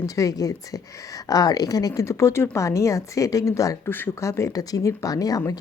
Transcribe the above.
হয়ে গিয়েছে। আর এখানে কিন্তু প্রচুর পানি আছে, এটা কিন্তু আরেকটু শুকাবে, এটা চিনির পানি। আমি।